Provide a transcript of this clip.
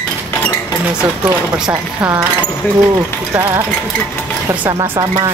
Penuh syukur bersama ibu kita bersama-sama.